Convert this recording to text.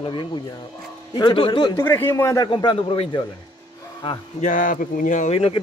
Bien, cuñado. Pero ¿tú crees que yo me voy a andar comprando por $20? Ah. Ya, pues, cuñado, y no que.